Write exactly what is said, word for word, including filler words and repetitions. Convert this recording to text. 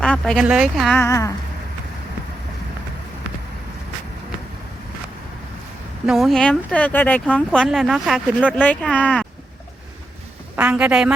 ป้าไปกันเลยค่ะ หนูแฮมสเตอร์ก็ได้ของขวัญแล้วเนาะค่ะ ขึ้นรถเลยค่ะ ปังก็ได้มา